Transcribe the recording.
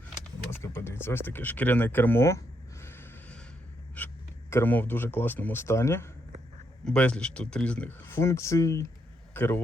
Будь ласка, подивіться, ось таке шкіряне кермо. Кермо в дуже класному стані. Безліч тут різних функцій, керування.